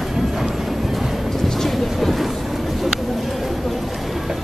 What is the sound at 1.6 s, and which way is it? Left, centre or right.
Train, centre.